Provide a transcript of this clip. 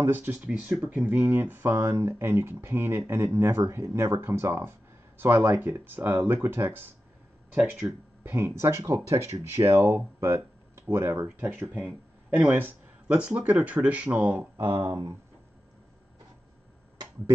This just to be super convenient, fun, and you can paint it, and it never comes off. So I like it. It's Liquitex textured paint. It's actually called texture gel, but whatever, texture paint. Anyways, let's look at a traditional